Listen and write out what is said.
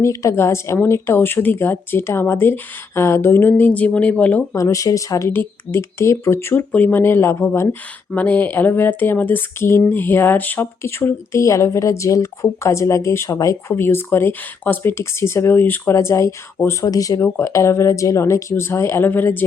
একটা গাছ, এমন একটা ঔষধি গাছ যেটা আমাদের দৈনন্দিন জীবনে বলো, মানুষের শারীরিক দিক দিয়ে প্রচুর পরিমাণে লাভবান। মানে অ্যালোভেরাতে আমাদের স্কিন, হেয়ার সব কিছুতেই aloe vera gel খুব কাজে লাগে, সবাই খুব ইউজ করে। কসমেটিক্স হিসেবেও ইউজ করা যায়, ঔষধ হিসেবেও aloe vera gel অনেক ইউজ হয়। Aloe vera gel.